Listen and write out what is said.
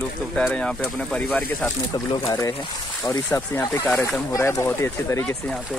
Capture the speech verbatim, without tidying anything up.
लुत्फ उठा रहे हैं यहाँ पे अपने परिवार के साथ में सब लोग आ रहे हैं और इस हिसाब से यहाँ पे कार्यक्रम हो रहा है बहुत ही अच्छे तरीके से यहाँ पे।